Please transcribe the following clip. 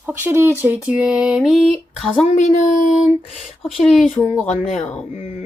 확실히 JTM이 가성비는 확실히 좋은 것 같네요.